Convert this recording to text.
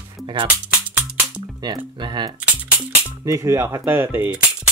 นะครับ เนี่ยนะฮะ นี่คือเอาคัตเตอร์ตี